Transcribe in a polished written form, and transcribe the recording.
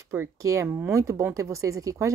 Porque é muito bom ter vocês aqui com a